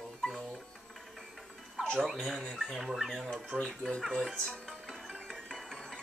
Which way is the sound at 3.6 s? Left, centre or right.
Left.